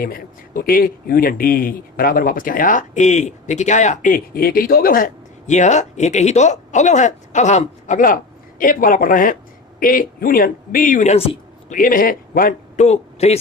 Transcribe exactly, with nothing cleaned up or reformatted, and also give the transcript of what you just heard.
में है। तो A union D बराबर वापस क्या आया? ए। देखिए क्या आया? ए। ए के ही तो अवयव है, यह ए के ही तो अवयव है। अब हम अगला एफ वाला पढ़ रहे हैं, A union B union C. तो ए में है one two three.